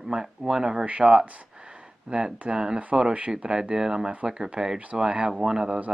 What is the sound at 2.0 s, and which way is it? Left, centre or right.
Speech, right.